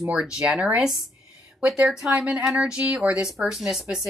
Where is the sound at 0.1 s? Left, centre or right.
Centre.